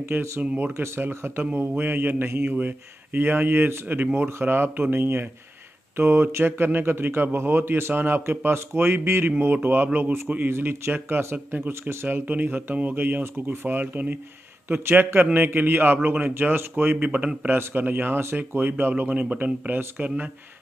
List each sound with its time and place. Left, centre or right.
0.6 s a man's voice: right
4.4 s a man's voice: right
11.3 s a man's voice: right
11.9 s a man's voice: right
12.3 s a man's voice: right
17.6 s a man's voice: right